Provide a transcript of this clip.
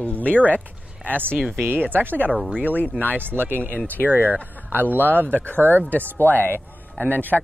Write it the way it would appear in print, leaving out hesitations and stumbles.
Lyriq SUV. It's actually got a really nice looking interior. I love the curved display. And then check